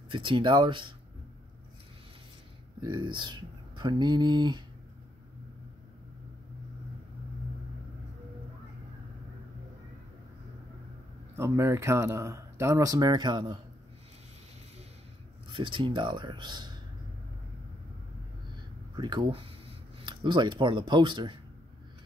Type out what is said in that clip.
$15 is Panini Americana. Donruss Americana. $15. Pretty cool. Looks like it's part of the poster.